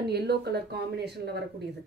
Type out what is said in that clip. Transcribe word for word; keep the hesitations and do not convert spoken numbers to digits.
Yellow colour காம்பினேஷனில் வரக்கூடியது.